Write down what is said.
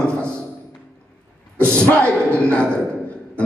መንፈስ strive እንድናደርግ።